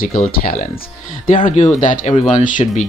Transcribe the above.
Musical talents. They argue that everyone should be